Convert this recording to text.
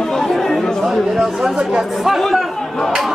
Geri alsanıza kendinizi.